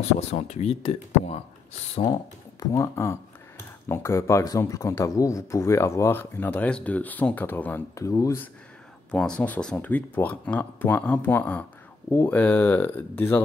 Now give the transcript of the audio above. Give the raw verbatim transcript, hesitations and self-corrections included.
soixante-huit point cent point un. Donc, euh, par exemple, quant à vous, vous pouvez avoir une adresse de cent quatre-vingt-douze point cent soixante-huit point un point un point un ou euh, des adresses.